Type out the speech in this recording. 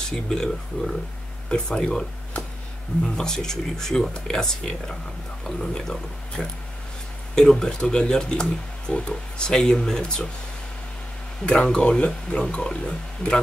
Possibile per fare gol. Ma se ci riusciva, ragazzi, era da pallone d'oro. Cioè. E Roberto Gagliardini, voto 6,5. Gran gol, gran gol, gran.